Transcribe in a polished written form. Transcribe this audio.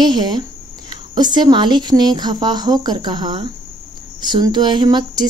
है। उससे मालिक ने खफा होकर कहा, सुन तो अहमक, जिस।